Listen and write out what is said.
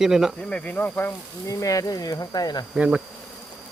ซิมเลยเนาะ ซิมให้พี่น้องฟัง มีแม่ด้วยอยู่ข้างใต้นะ แม่นบ่